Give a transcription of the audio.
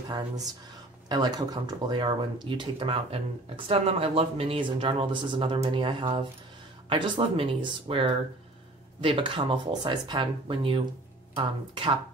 Pens. I like how comfortable they are when you take them out and extend them. I love minis in general. This is another mini I have. I just love minis where they become a full-size pen when you cap.